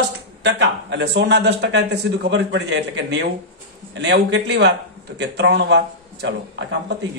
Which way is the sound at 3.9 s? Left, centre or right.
Right.